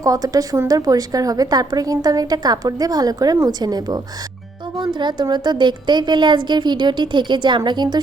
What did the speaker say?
কতটা সুন্দর পরিষ্কার হবে। তারপরে কিন্তু আমি একটা কাপড় দিয়ে ভালো করে মুছে নেব। তো বন্ধুরা, তোমরা তো দেখতেই পেলে আজকের ভিডিওটি থেকে যে আমরা কিন্তু